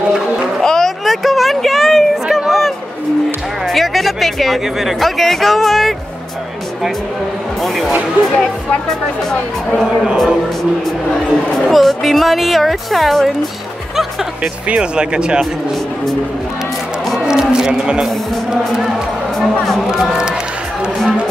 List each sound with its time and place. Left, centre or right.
0.6 s a sound: centre
3.6 s speech: centre
7.6 s music: centre
11.5 s a woman's voice: centre
14.7 s speech: centre
17.3 s speech: centre
19.3 s a woman's voice: centre
20.0 s speech: centre